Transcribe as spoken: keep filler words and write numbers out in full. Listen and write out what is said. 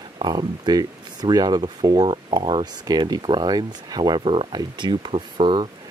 Um, they three out of the four are Scandi grinds. However, I do prefer